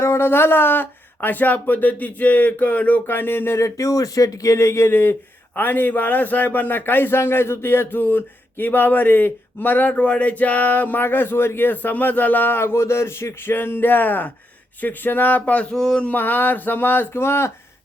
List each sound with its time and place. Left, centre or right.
0.0 s a man's voice: left
15.7 s speech: centre
16.0 s a man's voice: left